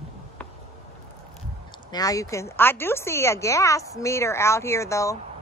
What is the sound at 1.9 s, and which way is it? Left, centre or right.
Speech, centre.